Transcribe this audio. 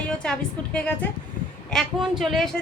ও চা বিস্কুট খেয়ে গেছে। এখন চলে এসেছে।